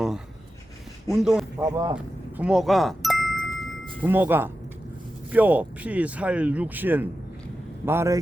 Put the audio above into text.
운동 봐봐. 부모가 뼈, 피, 살, 육신 말해.